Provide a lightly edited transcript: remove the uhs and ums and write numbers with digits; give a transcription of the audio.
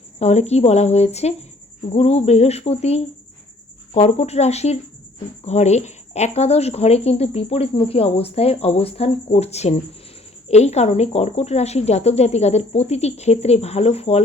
তাহলে কি বলা হয়েছে? গুরু বৃহস্পতি কর্কট রাশির ঘরে একাদশ ঘরে কিন্তু বিপরীতমুখী অবস্থায় অবস্থান করছেন। এই কারণে কর্কট রাশির জাতক জাতিকাদের প্রতিটি ক্ষেত্রে ভালো ফল।